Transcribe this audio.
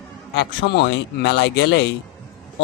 এক সময় মেলায় গেলেই।